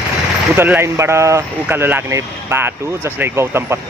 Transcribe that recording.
उत्तर लाइनबाट उकालो लाग्ने बाटो जसलाई गौतम पथ।